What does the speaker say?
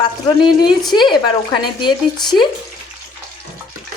পাত্র নিয়ে নিয়েছি, এবার ওখানে দিয়ে দিচ্ছি।